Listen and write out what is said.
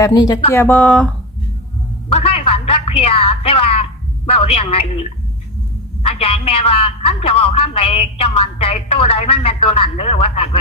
บนี้จักเที่ยบ่ บ่เคยฝันจักเทียแต่ว่าเว้าเรื่องไอ้ อาจารย์แม่ว่าคันจะเว้าคำใดจะมั่นใจตัวใดมันแม่นตัวนั้นเด้อว่าซั่น。